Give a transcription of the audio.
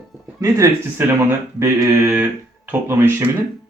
Nedir etkisiz elemanı toplama işleminin?